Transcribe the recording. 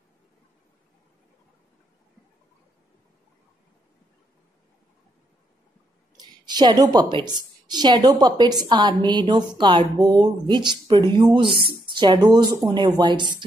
Shadow puppets. Shadow puppets are made of cardboard which produce shadows on a white screen.